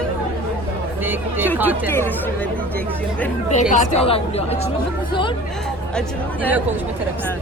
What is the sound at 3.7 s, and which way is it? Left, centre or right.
Speech, centre.